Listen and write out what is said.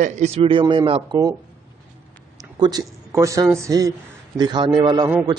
इस वीडियो में मैं आपको कुछ क्वेश्चंस ही दिखाने वाला हूँ, कुछ।